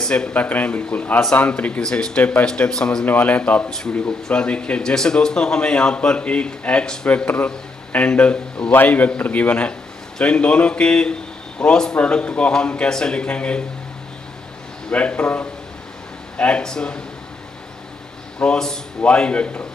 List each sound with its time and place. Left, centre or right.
0.0 s a man's voice: centre
3.1 s a man's voice: left
14.9 s a man's voice: centre
18.4 s a man's voice: centre